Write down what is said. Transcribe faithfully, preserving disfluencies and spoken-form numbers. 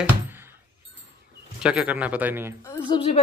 क्या क्या करना है पता ही नहीं है। सबसे।